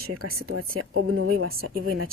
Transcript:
Що якась ситуація обнулилася і ви на